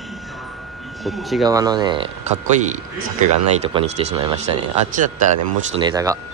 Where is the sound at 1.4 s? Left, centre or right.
Centre.